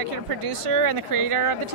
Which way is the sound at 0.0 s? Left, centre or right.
Right.